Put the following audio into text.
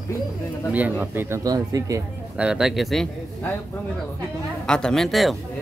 Bien guapito, entonces sí que, la verdad que sí. Ah, también Teo.